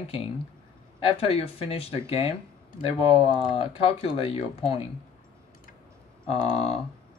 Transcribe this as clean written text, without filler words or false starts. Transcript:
After you finish the game, they will calculate your point.